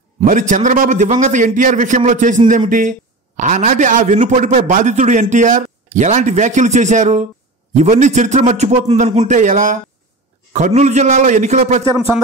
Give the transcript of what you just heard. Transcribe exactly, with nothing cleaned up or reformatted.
మరి చంద్రబాబు దివంగత ఎన్టీఆర్ విషయంలో చేసిందేమిటి? ఆనాటి ఆ వెన్నుపోటుపై బాధితుడు ఎన్టీఆర్ ఎలాంటి వ్యాఖ్యలు చేశారు? ఇవన్నీ చరిత్ర మర్చిపోతుందనుకుంటే ఎలా? కర్నూలు జిల్లాలో ఎన్నికల ప్రచారం సందర్భంగా.